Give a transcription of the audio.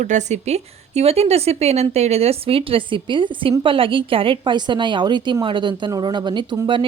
Recipe. ಇವತ್ತಿನ recipe ಏನಂತ ಹೇಳಿದರೆ ಸ್ವೀಟ್ ರೆಸಿಪಿ. ಸಿಂಪಲ್ಲಾಗಿ ಕ್ಯಾರೆಟ್ ಪಾಯಸನ ಯಾವ ರೀತಿ ಮಾಡೋದು ಅಂತ ನೋಡೋಣ ಬನ್ನಿ. ತುಂಬಾ.